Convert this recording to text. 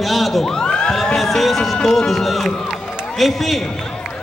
Obrigado pela presença de todos aí. Enfim.